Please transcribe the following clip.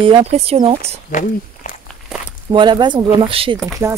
Est impressionnante. Bah oui. Bon, à la base, on doit marcher, donc là,